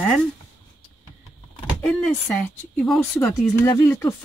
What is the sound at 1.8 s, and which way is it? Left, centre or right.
Speech, centre.